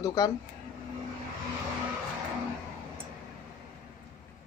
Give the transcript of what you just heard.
দোকান।